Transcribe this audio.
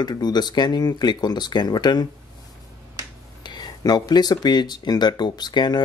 To do the scanning, click on the scan button. Now place a page in the top scanner.